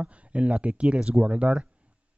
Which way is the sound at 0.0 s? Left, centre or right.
Right.